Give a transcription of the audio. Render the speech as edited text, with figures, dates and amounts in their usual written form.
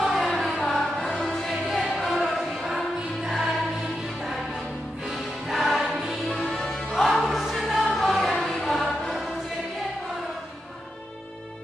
Moja miła u ciebie porodziła. Witaj mi, witaj mi, witaj mi. Otóż czy to moja miła u ciebie porodziła.